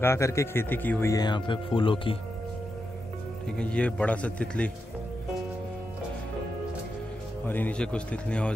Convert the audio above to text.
लगा करके खेती की हुई है यहाँ पे फूलों की। ठीक है, ये बड़ा सा तितली और ये नीचे कुछ तितलियाँ और।